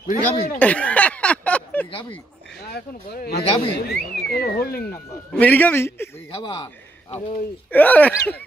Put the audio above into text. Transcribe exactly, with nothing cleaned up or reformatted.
বিড়ি খাবি? বিড়ি খাবি? বিড়ি খাবি? বিড়ি খাবি? বিড়ি খাবা?